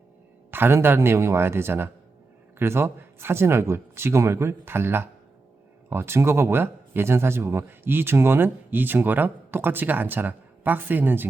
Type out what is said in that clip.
다른 다른 내용이 와야 되잖아. 그래서 사진 얼굴, 지금 얼굴 달라. 증거가 뭐야? 예전 사진 보면 이 증거는 이 증거랑 똑같지가 않잖아. 박스에 있는 증거.